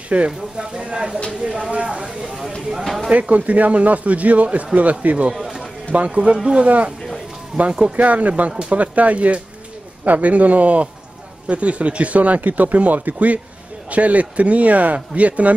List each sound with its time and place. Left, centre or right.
0.1 s speech: right
2.8 s speech: centre
3.1 s speech: right
5.3 s a sound: centre
5.9 s speech: right
6.3 s speech: right
7.8 s speech: right